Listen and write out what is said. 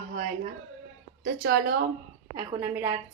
হয় না। তো চলো এখন আমি রাখছি।